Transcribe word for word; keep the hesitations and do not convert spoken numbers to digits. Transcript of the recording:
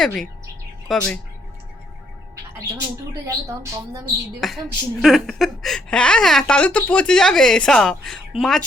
যাবি কবে? আর যখন উঠে উঠে যাবে তখন কম দামে দিয়ে দেবে, সব কিনে নেবো। হ্যাঁ হ্যাঁ, তাহলে তো পচে যাবে সব মাছ।